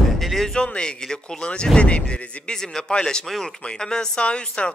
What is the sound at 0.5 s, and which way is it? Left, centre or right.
A man's voice, left.